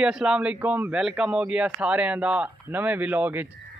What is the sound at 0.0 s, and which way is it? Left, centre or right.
Speech, centre.